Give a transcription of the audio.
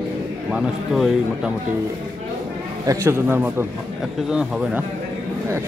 মানুষ তো এই মোটামুটি 100 জনের মতন, 100 জন হবে না,